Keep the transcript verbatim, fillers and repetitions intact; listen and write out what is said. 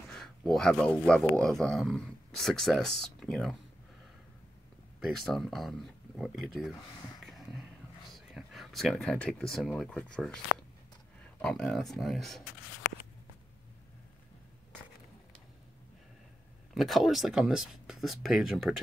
will have a level of um, success, you know, based on, on what you do. Okay, let's see here. I'm just gonna kinda take this in really quick first. Oh man, that's nice. And the colors, like on this, this page in particular,